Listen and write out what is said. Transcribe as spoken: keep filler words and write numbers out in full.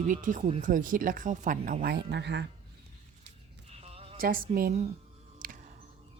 วิตที่คุณเคยคิดและเข้าฝันเอาไว้นะคะ Judgment.